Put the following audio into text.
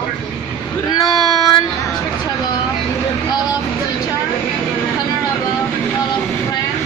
Noon. Respectable, all of teacher, honorable, all of friends.